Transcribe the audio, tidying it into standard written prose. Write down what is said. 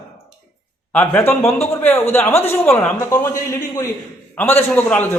আর বেতন বন্ধ করবে ওদের আমাদের সঙ্গে বলে না, আমরা কর্মচারী লিডিং করি, আমাদের সঙ্গে কোনো আলোচনা।